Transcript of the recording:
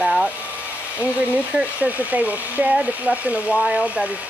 About. Ingrid Newkirk says that they will shed if left in the wild. That is